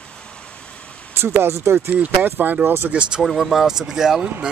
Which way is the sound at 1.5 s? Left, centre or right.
Right.